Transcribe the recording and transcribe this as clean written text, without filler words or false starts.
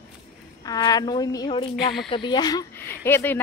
ᱟᱨ ᱱᱩᱭ ᱢᱤᱫ ᱦᱚᱲᱤᱧ ᱧᱟᱢ ᱟᱠᱟᱫᱮᱭᱟ᱾ ᱦᱮᱡ ᱫᱚ।